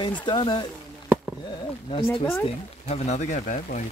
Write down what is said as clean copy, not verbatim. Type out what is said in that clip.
Done it. Yeah, nice twisting. Have another go, babe, while you're